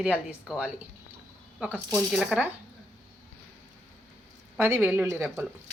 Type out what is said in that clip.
మిరియాలు తీసుకోవాలి. ఒక స్పూన్ జీలకర్ర, 10 వెల్లుల్లి రెబ్బలు.